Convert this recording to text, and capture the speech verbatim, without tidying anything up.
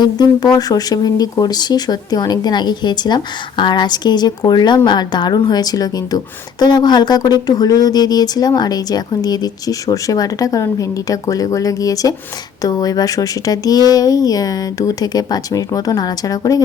অনেকদিন পর সর্ষে ভেন্ডি করছি, সত্যি অনেকদিন আগে খেয়েছিলাম, আর আজকে এই যে করলাম, আর দারুণ হয়েছিল কিন্তু। তো দেখো হালকা করে একটু হলুদও দিয়ে দিয়েছিলাম, আর এই যে এখন দিয়ে দিচ্ছি সর্ষে বাটাটা, কারণ ভেন্ডিটা গলে গলে গিয়েছে। তো এবার সর্ষেটা দিয়ে ওই দু থেকে পাঁচ মিনিট মতো নাড়াচাড়া করে।